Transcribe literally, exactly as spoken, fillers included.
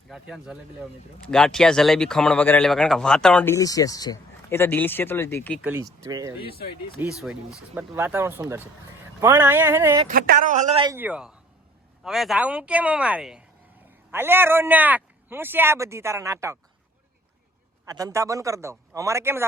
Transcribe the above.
ગાંઠિયા જલેબી લેવા મિત્રો. ગાંઠિયા, જલેબી, ખમણ વગેરે લેવા, કારણ કે વાતાવરણ ડિલિશિયસ છે. એ તો ડિલિશિયસ તો કીક ડીશ હોય ડિલિશિયસ, બટ વાતાવરણ સુંદર છે. પણ અહીંયા હે ને ખટારો હલવાઈ ગયો. હવે જાવું કેમ અમારે? અલ્યા રોનાક, હું છે આ બધી તારા નાટક? આ ધંધા બંધ કરી દઉં. અમારે કેમ?